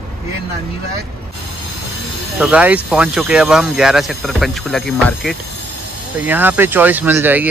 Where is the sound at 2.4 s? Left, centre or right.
Centre.